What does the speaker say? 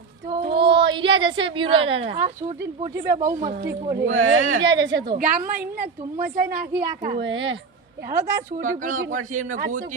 તો ઈરિયા જશે બ્યુરાના. આ છોટી ને પોટી બે બહુ મસ્તી ખોરી. ઈરિયા જશે તો. ગામમાં એમને ધૂમ મચાઈ નાખી આખા. ઓએ. હેલો તાર છોટી પોટી પકડવા પડશે એમને. આજ તો. ગોતી.